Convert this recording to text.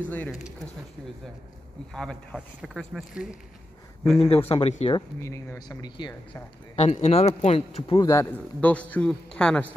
Later, the Christmas tree was there. We haven't touched the Christmas tree. Meaning there was somebody here? Meaning there was somebody here, exactly. And another point to prove that, those two canisters.